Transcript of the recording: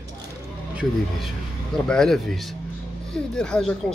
شو les vis، 4000 vis، يدير حاجة.